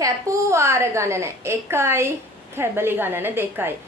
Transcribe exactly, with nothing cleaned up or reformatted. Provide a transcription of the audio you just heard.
කැපූ වාර ගණන එකයි, කැබලි ගණන දෙකයි.